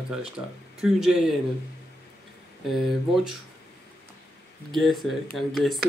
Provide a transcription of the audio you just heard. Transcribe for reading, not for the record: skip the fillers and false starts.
Arkadaşlar, QCY'nin Watch GS, yani GS.